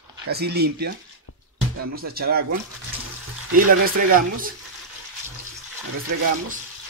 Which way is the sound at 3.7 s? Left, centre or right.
Right.